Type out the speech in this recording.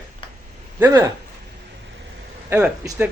Değil mi? Evet işte.